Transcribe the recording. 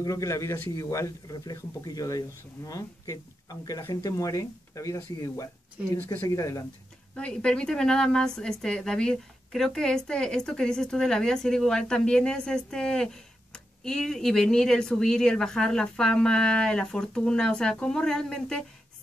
Yo creo que La vida sigue igual refleja un poquillo de eso, ¿no? Que aunque la gente muere, la vida sigue igual. Sí. Tienes que seguir adelante. No, y permíteme nada más, David, creo que esto que dices tú de la vida sigue igual también es ir y venir, el subir y el bajar, la fama, la fortuna, o sea, cómo realmente.